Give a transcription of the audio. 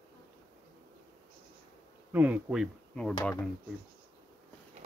Nu în cuib, nu îl bag în cuib.